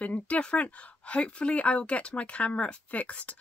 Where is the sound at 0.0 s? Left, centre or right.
Left.